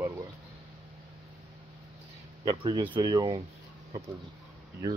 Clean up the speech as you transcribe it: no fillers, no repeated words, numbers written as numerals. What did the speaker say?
By the way. Got a previous video a couple years.